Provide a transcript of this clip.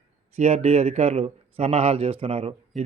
CRDA అధికారులు సన్నాహాలు చేస్తున్నారు.